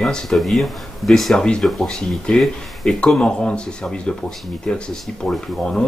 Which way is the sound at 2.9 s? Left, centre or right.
Centre.